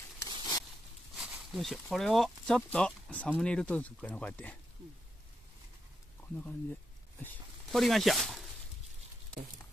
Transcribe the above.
どうしよう。これをちょっとサムネイル撮るかな、こうやって。こんな感じで。よし。撮りました。